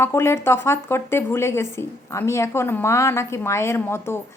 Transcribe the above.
নকলের তফাত করতে ভুলে গেছি। আমি এখন মা নাকি মায়ের মতো।